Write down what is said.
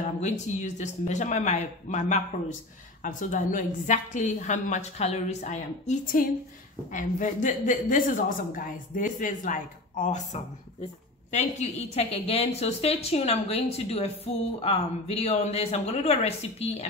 I'm going to use this to measure my macros, so that I know exactly how much calories I am eating. And this is awesome, guys. This is like awesome. Thank you, Eatec, again. So stay tuned. I'm going to do a full video on this. I'm going to do a recipe.